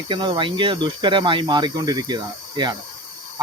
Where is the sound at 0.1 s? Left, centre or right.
Centre.